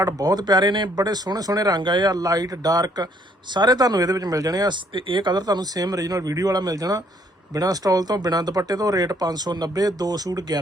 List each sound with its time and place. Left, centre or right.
0.0 s speech: right
3.5 s speech: right
5.2 s speech: right